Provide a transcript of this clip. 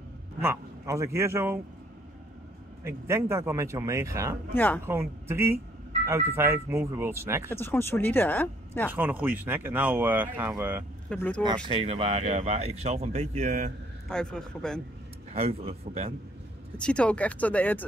Nou, als ik hier zo... Ik denk dat ik wel met jou meega. Ja. Gewoon 3 uit de 5 Movie World snacks. Het is gewoon solide, hè? Ja. Het is gewoon een goede snack. En nou gaan we de bloedworst. Naar hetgene waar ik zelf een beetje huiverig voor ben. Huiverig voor ben. Het ziet er ook echt...